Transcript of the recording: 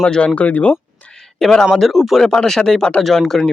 আমরা জয়েন করে দিব। এবার আমাদের উপরের পাটার সাথে এই পাটা জয়েন করে নিব।